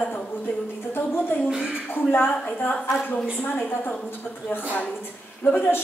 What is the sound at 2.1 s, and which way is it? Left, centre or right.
A woman's voice, left.